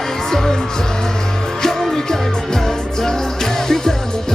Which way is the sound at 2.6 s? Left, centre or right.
Centre.